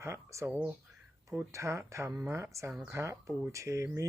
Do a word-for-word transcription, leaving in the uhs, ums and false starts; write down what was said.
โส พุทธธรรมสังฆปูเชมิ.